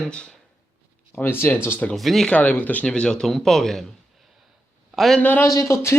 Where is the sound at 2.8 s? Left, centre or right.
Centre.